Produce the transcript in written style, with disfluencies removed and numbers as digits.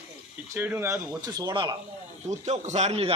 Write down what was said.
ఇచ్చేయడం కాదు, వచ్చి చూడాలా. చూస్తే ఒక్కసారి మీకు.